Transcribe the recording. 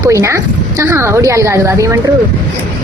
పోయినా. ఆహా, ఒడియాలు కాదు, అవి ఏమంటారు?